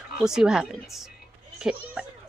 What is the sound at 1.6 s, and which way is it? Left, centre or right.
Speech, centre.